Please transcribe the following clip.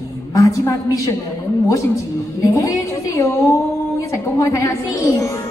마지막 미션은 무엇인지 공개해 주세요。一齊公開睇下先。